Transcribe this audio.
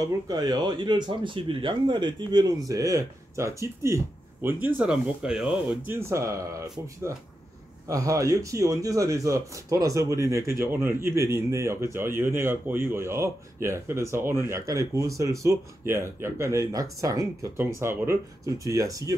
볼까요? 1월 30일 양날의 띠별운세. 자, 쥐띠 원진살 한번 볼까요? 원진살 봅시다. 아하, 역시 원진살에서 돌아서 버리네. 그죠? 오늘 이별이 있네요. 그죠? 연애가 꼬이고요. 예, 그래서 오늘 약간의 구설수, 예, 약간의 낙상, 교통사고를 좀 주의하시기.